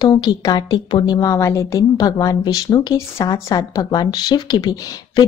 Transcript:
की कार्तिक पूर्णिमा वाले दिन भगवान विष्णु के साथ साथ भगवान शिव की भी।